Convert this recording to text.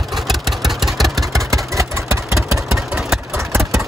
(no speech)